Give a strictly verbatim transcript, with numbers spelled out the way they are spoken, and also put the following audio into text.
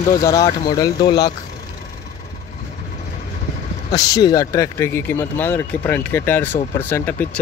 दो हज़ार आठ मॉडल, दो लाख अस्सी हज़ार ट्रैक्टर की कीमत मांग रखी। फ्रंट के टायर सौ परसेंट, पीछे।